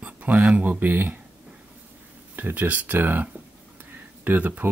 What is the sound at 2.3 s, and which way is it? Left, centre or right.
Speech, right.